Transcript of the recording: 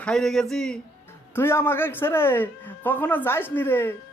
হাইরে গেছি, তুই আমাকে ছেড়ে কখনো যাইস নি রে।